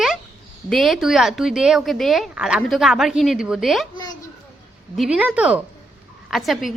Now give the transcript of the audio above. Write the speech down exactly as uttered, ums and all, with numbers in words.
দে তুই, তুই দে ওকে দে, আর আমি তোকে আবার কিনে দিব, দে। দিবি না তো? আচ্ছা।